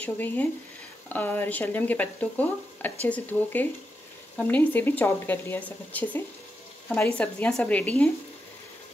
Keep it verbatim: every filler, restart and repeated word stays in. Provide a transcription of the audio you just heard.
हो गई है और शलजम के पत्तों को अच्छे से धो के हमने इसे भी चॉप्ड कर लिया है सब अच्छे से। हमारी सब्जियां सब रेडी हैं।